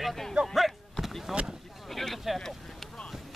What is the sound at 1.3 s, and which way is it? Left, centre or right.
Speech, right.